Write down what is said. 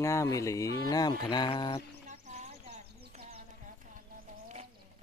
งามอีหลีงามขนาด